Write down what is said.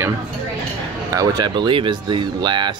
Which I believe is the last